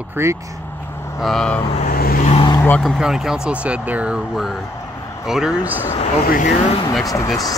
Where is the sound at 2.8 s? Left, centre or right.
Centre.